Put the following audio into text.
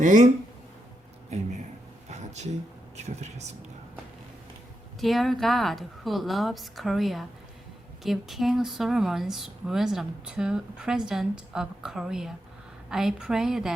Name. Amen. 다 같이 기도드리겠습니다. Dear God, who loves Korea, give King Solomon's wisdom to President of Korea. I pray that.